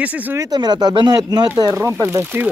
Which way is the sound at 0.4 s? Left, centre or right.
Right.